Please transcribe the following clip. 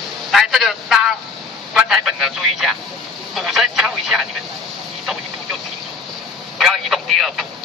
来，这个拉棺材本的注意一下，鼓声敲一下，你们移动一步就停住，不要移动第二步。